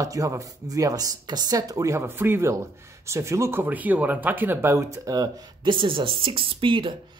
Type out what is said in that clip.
We have a cassette or you have a freewheel. So if you look over here, what I'm talking about, this is a 6-speed.